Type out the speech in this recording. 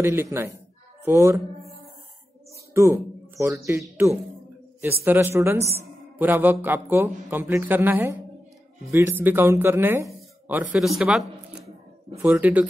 ही लिखना है, 4 2 42। इस तरह स्टूडेंट्स पूरा वर्क आपको कंप्लीट करना है, बीड्स भी काउंट करने हैं और फिर उसके बाद 42।